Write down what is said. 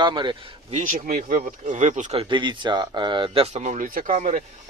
Камери. В інших моїх випусках дивіться, де встановлюються камери.